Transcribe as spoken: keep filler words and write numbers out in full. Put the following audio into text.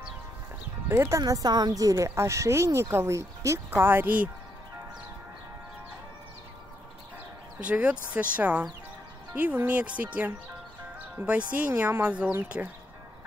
Это на самом деле ошейниковый пекари. Живет в США и в Мексике, в бассейне Амазонки.